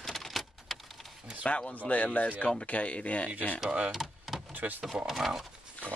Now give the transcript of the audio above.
That one's a little less complicated, yeah. You just got to twist the bottom out.